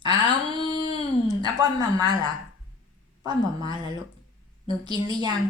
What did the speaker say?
อ้าว เอาป้อนมาม่าเหรอ ป้อนมาม่าเหรอลูก หนูกินหรือยัง